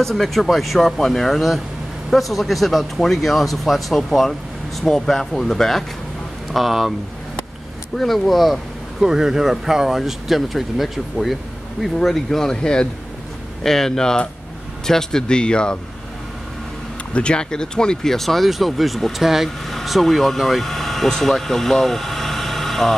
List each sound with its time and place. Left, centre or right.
0.0 s speech: centre
6.5 s speech: centre
7.9 s speech: centre
17.1 s speech: left; by 22.9 s centre